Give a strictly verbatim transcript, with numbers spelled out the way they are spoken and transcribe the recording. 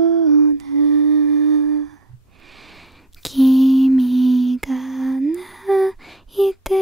うな。君が泣いて。